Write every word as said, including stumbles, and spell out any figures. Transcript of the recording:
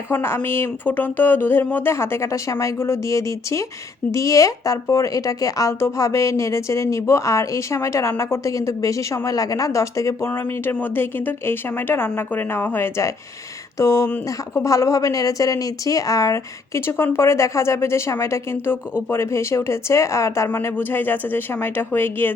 এখন আমি ফুটন্ত দুধের মধ্যে হাতে কাটা সেমাইগুলো দিয়ে দিচ্ছি। দিয়ে তারপর এটাকে আলতোভাবে নেড়ে চেড়ে নিব। আর এই সেমাইটা রান্না করতে কিন্তু বেশি সময় লাগে না, দশ থেকে পনেরো মিনিটের মধ্যেই কিন্তু এই সেমাইটা রান্না করে নেওয়া হয়ে যায়। তো খুব ভালোভাবে নেড়ে চেড়ে নিচ্ছি। আর কিছুক্ষণ পরে দেখা যাবে যে সেমাইটা কিন্তু উপরে ভেসে উঠেছে, আর তার মানে বোঝাই যাচ্ছে যে সেমাইটা হয়ে গিয়েছে।